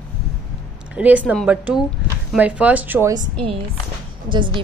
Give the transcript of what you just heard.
Race number 2, my first choice is, just give